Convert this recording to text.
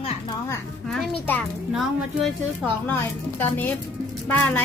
อ่ะน้องอ่ะฮะ ไม่มีตังค์ น้องมาช่วยซื้อของหน่อย ตอนนี้ป้าไร้